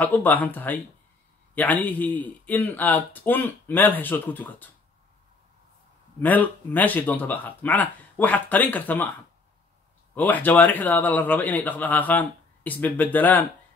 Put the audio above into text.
U baahan tahay yacnihii in aad un meel heshood ku tukato, meel meeshay doontaba ahaato. Macnaha waxaad qarin karta ma aha, waa wax jawaarixdaada la rabo inay dhaqdhaqaaqaan, isbedbedelaan.